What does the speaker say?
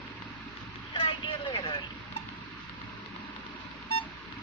Strijd leerleraar.